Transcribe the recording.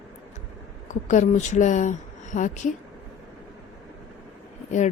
Cooker ಮುಚ್ಚಳ ಹಾಕಿ. 2.